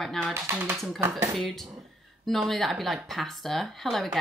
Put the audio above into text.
Right now I just needed some comfort food. Normally that'd be like pasta. Hello again.